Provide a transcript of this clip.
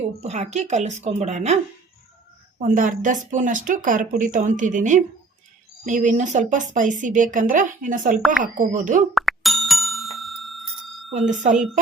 ಉಪ್ಪು ಹಾಕಿ ಕಲಿಸ್ಕೊಂಬಿಡೋಣ. ಒಂದು ಅರ್ಧ ಸ್ಪೂನಷ್ಟು ಖಾರ ಪುಡಿ ತೊಗೊತಿದ್ದೀನಿ. ನೀವು ಇನ್ನೂ ಸ್ವಲ್ಪ ಸ್ಪೈಸಿ ಬೇಕಂದ್ರೆ ಇನ್ನೂ ಸ್ವಲ್ಪ ಹಾಕ್ಕೋಬೋದು. ಒಂದು ಸ್ವಲ್ಪ.